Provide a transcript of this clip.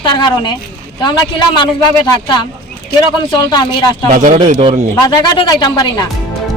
তার কারণে তো আমরা কিলা মানুষভাবে থাকতাম, কিরকম চলতাম এই রাস্তা। বাজারে যেতে পারেননি? বাজারঘাটও যাইতাম পারি না।